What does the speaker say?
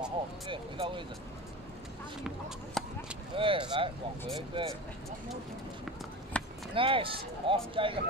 往后，对，回到位置，对，来往回，对，nice，好，下一个。